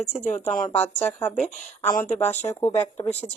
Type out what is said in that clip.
যেহেতু আমার বাচ্চা খাবে। আমাদের বাসায় খুব একটা বেশি।